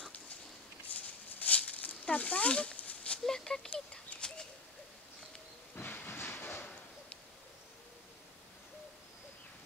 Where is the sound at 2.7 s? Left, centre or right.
Left.